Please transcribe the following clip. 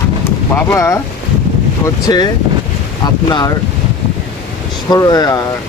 বাবা হচ্ছে আপনার।